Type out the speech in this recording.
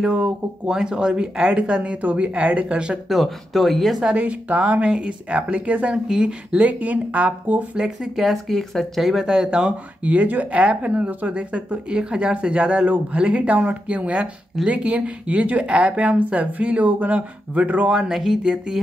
लोगों को कॉइन्स और भी ऐड करनी है तो भी ऐड कर सकते हो। तो ये सारे काम है इस एप्लीकेशन की। लेकिन आपको फ्लेक्सी कैश की एक सच्चाई बता देता हूँ। ये जो ऐप है ना दोस्तों, देख सकते हो 1000 से ज़्यादा लोग भले ही डाउनलोड किए हुए हैं, लेकिन ये जो ऐप है हम सभी लोगों को ना विड्रॉ नहीं देती है।